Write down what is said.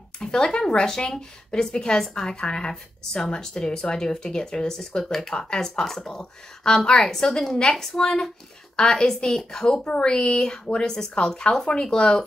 I feel like I'm rushing, but it's because I kind of have so much to do. So I do have to get through this as quickly as possible. All right, so the next one is the Coupari, what is this called? California Glow